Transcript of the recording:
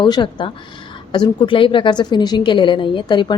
पाहू शकता, अजून कुठल्याही प्रकारचं फिनिशिंग केलेलं नाही आहे, तरी पण.